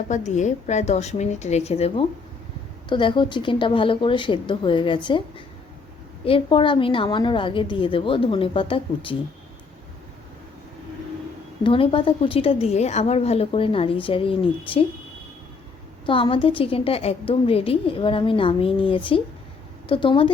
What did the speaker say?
দিয়ে প্রায় 10 মিনিট রেখে দেব। তো দেখো চিকেনটা ভালো করে সেদ্ধ হয়ে গেছে। এরপর আমি নামানোর আগে দিয়ে দেব ধনেপাতা কুচি। ধনেপাতা কুচিটা দিয়ে আবার ভালো করে নাড়িয়ে চাড়িয়ে নিচ্ছি। তো আমাদের চিকেনটা একদম রেডি। এবার আমি নামিয়ে নিয়েছি। তো তোমাদের